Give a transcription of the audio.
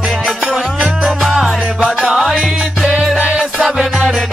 कुंज कुमार बधाई दे रहे सब नर।